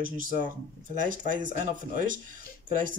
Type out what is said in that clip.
Nicht sagen. Vielleicht weiß es einer von euch. Vielleicht.